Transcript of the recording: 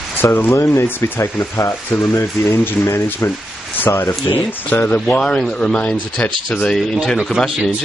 So the loom needs to be taken apart to remove the engine management side of things. So the wiring that remains attached to the internal combustion engine.